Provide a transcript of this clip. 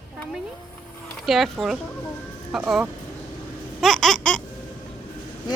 How many? Careful. Uh-oh.